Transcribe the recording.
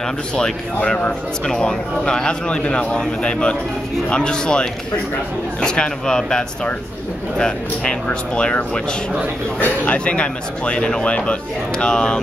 I'm just like, whatever. It's been a long, no, it hasn't really been that long of a day, but I'm just like, it was kind of a bad start, that hand versus Blair, which I think I misplayed in a way, but.